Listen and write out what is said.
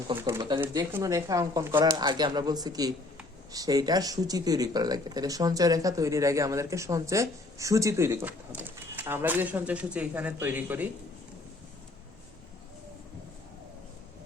অঙ্কন করবো। তাহলে যে কোনো রেখা অঙ্কন করার আগে আমরা বলছি কি, সেইটা সূচি তৈরি করা লাগবে। তাহলে সঞ্চয় রেখা তৈরির আগে আমাদেরকে সঞ্চয় সূচি তৈরি করতে হবে। আমরা যদি সঞ্চয় সূচি এখানে তৈরি করি,